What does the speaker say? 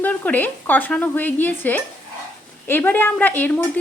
সুন্দর করে কষানো হয়ে গিয়েছে। এবারে আমরা এর মধ্যে